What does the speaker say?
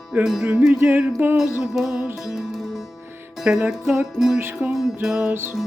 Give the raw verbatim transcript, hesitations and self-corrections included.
Ömrümü yer bazı bazı, felek takmış kancasını.